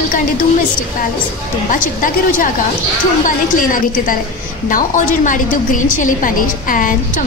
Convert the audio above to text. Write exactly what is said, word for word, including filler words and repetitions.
ಕಂಡಿದ್ದು mistake palace. ತುಂಬ ಚಿಕ್ಕದಾಗಿರೋ ಜಾಗ, ತುಂಬಾನೇ ಕ್ಲೀನ್ ಆಗಿಟ್ಟಿದ್ದಾರೆ. ನಾವು ಆರ್ಡರ್ ಮಾಡಿದ್ದು green chilli paneer and.